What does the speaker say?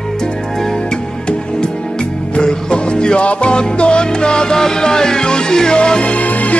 Dejaste abandonada la ilusión.